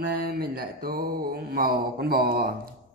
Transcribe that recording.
Nay mình lại tô màu con bò.